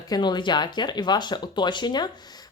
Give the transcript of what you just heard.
Кинули якір, і ваше оточення.